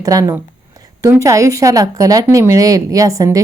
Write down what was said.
मित्रांनो, तुमच्या आयुष्याला कलाटणी मिळेल या संदेश.